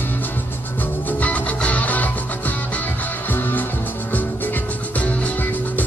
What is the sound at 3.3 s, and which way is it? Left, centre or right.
Music, left.